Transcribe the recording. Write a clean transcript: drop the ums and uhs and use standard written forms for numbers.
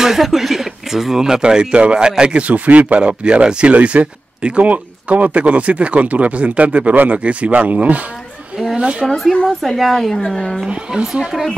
Es una trayectoria, hay que sufrir para llegar al cielo, dice. ¿Y cómo te conociste con tu representante peruano, que es Iván, no? Nos conocimos allá en Sucre.